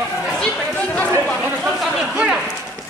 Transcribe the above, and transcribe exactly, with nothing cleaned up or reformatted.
Sí, pero no. ¡Fuera!